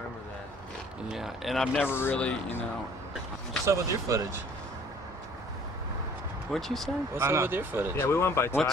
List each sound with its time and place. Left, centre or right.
1.0 s speech: centre
1.8 s speech: left
2.1 s speech: centre
3.6 s speech: right
6.5 s speech: centre
7.2 s speech: right
8.0 s speech: left